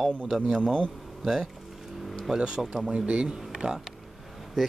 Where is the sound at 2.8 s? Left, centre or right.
Right.